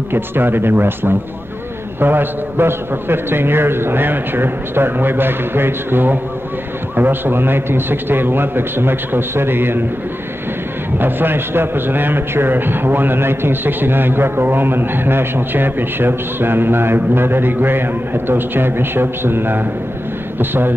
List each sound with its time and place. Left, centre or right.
0.1 s a man's voice: right
11.0 s a man's voice: right